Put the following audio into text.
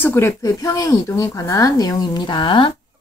그래프의 평행 이동에 관한 내용입니다.